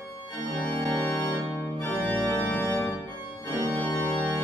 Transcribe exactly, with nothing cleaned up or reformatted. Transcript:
(no speech)